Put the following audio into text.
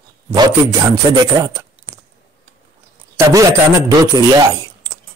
बहुत ही ध्यान से देख रहा था। तभी अचानक दो चिड़िया आई।